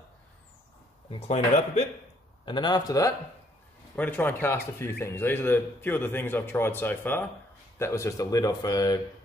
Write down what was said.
And clean it up a bit. And then after that, we're going to try and cast a few things. These are the few of the things I've tried so far. That was just a lid off a